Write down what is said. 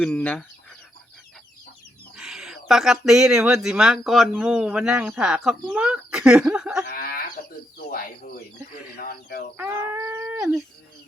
นนะ ปกติเนี่ยเพิ่นสิมาก่อนหมู่ มานั่งถ่าคอกมอก ก็ตื่นสวยเฮ้ย เมื่อคืนนี่นอนเร็ว